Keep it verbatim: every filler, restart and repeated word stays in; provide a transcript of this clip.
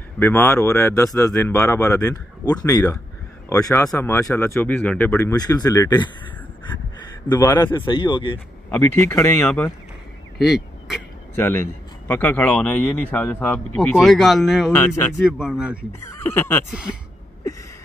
बीमार हो रहा है, दस दस दिन, बारह बारह दिन उठ नहीं रहा। और शाह साहब माशाल्लाह चौबीस घंटे बड़ी मुश्किल से लेटे, दोबारा से सही हो गए। अभी ठीक खड़े हैं यहाँ पर? ठीक। चलें जी, पक्का खड़ा होना है, ये नहीं शाह साहब के पीछे। कोई गल नहीं, अच्छा, अच्छा। बनना सी।